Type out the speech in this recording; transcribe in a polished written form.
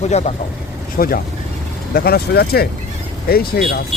সোজা তাকাও, সোজা দেখানো সোজা আছে, এই সেই রাস্তা।